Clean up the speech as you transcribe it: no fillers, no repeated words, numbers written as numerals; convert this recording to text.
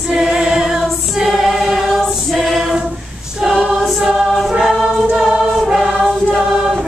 Snail, snail, snail, goes around, around, around.